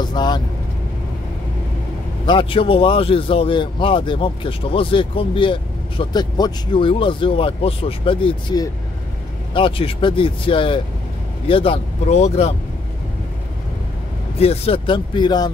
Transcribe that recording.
Znanju. Znači, ovo važi za ove mlade momke što voze kombije, što tek počinju i ulaze u ovaj posao špedicije. Znači, špedicija je jedan program gdje je sve tempirano.